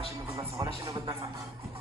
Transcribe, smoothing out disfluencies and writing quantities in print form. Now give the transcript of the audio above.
Relâchez votre bassin, relâchez votre bassin.